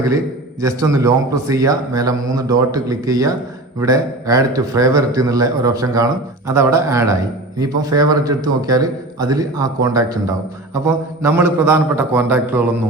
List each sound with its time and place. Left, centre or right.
0.6 s a man's voice: centre